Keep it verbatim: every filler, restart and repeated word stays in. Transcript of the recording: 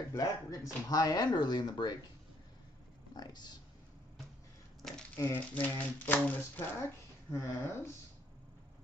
Black, we're getting some high end early in the break. Nice. Ant-Man bonus pack has